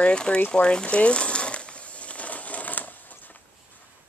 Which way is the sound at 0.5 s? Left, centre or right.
Centre.